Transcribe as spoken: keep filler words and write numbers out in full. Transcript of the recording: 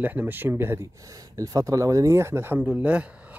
اللي إحنا ماشيين بيها دي. الفترة الأولانية إحنا الحمد لله.